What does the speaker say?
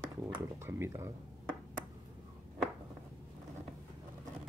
쏘도록 합니다.